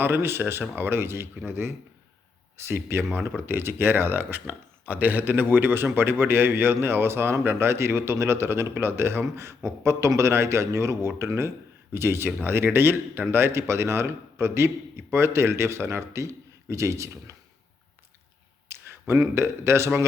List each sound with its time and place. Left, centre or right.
0.0 s speech: right
18.7 s a sound: right
19.3 s speech: right